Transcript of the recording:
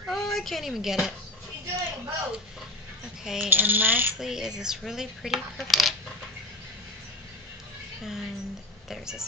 Oh, I can't even get it. She's doing both. Okay, and lastly is this really pretty purple. And there's this.